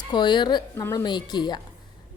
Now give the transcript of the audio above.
Square നമ്മൾ make ചെയ്യുക.